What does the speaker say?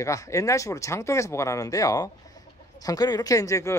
제가 옛날식으로 장독에서 보관하는데요. 참 그리고 이렇게 이제 그